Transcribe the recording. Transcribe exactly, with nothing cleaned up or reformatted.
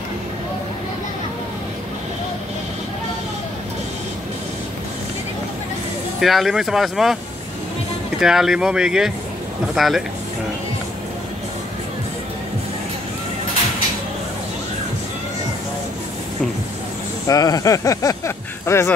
Tinali mo yung sapatos mo? Itinali mo, maigi? Nakatali. Ah. Hmm. Ah. Ano?